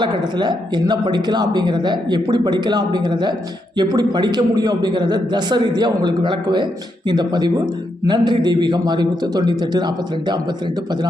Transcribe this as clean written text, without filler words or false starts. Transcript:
காலகட்டத்தில் என்ன படிக்கலாம் அப்படிங்கிறத, எப்படி படிக்கலாம் அப்படிங்கிறத, எப்படி படிக்க முடியும் அப்படிங்கிறத தச ரீதியாக உங்களுக்கு விளக்கவே இந்த பதிவு. நன்றி. தெய்வீகம் மாரிமுத்து 98 42 52 14.